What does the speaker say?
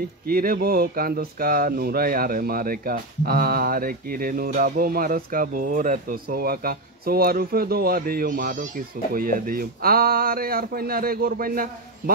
কিরে বউ কান্দসকা নুরাই আরে মারেকা, আরে কিরে নুরা বউ মারসকা বোর এত সোয়াকা, সোয়ার উপরে দোয়া দিও মারো কিছু কইয়া দিও, আরে আর পাইনা রে গোর পাইনা।